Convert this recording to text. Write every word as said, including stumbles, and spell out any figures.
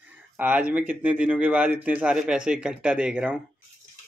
आज मैं कितने दिनों के बाद इतने सारे पैसे इकट्ठा देख रहा हूँ।